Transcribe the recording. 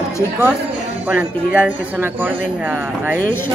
Chicos con actividades que son acordes a ellos.